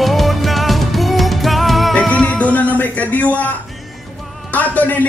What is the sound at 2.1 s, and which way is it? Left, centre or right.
Music, left.